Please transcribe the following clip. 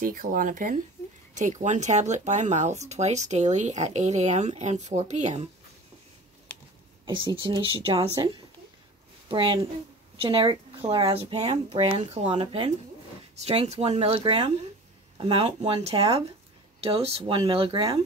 See Klonopin. Take one tablet by mouth twice daily at 8 a.m. and 4 p.m. I see Tanisha Johnson. Brand generic clorazepam, brand Klonopin. Strength 1 milligram. Amount 1 tab. Dose 1 milligram.